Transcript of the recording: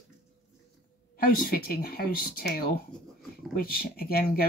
Hose fitting, hose tail, which again